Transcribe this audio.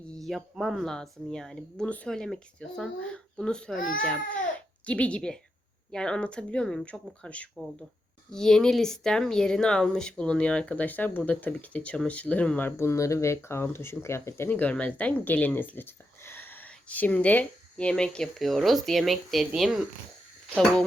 Yapmam lazım yani. Bunu söylemek istiyorsam bunu söyleyeceğim. Gibi gibi. Yani anlatabiliyor muyum? Çok mu karışık oldu? Yeni listem yerini almış bulunuyor arkadaşlar. Burada tabii ki de çamaşırlarım var. Bunları ve Kaan Toş'un kıyafetlerini görmezden geliniz lütfen. Şimdi yemek yapıyoruz. Yemek dediğim tavuğum.